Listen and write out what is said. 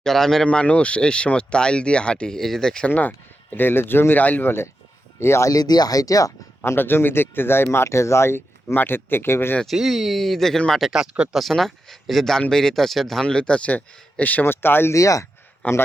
গ্রামের মানুষ এই সমস্ত আইল দিয়ে হাঁটি। এই যে দেখছেন না, এটা হলো জমির আইল বলে। এই আইলি দিয়ে হাইটা আমরা জমি দেখতে যাই, মাঠে যাই, মাঠের থেকে বসে আছি। দেখেন মাঠে কাজ করতেছে না, এই যে ধান বেরিতেছে, ধান লইতেছে। এই সমস্ত আইল দিয়া আমরা।